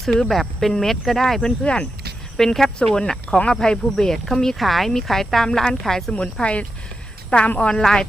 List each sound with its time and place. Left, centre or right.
0.0 s speech: centre
1.6 s speech: left
2.4 s speech: centre
6.4 s a woman's voice: left